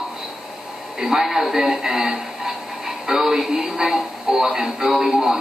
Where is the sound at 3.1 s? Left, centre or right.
Centre.